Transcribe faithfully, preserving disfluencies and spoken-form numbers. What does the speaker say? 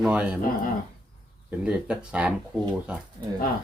หน่อยให้มัน อ่าอ่า เป็นเลขจักสามคู่ซะ เออ อ่า